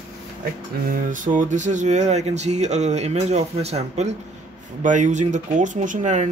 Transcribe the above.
So this is where I can see an image of my sample by using the coarse motion and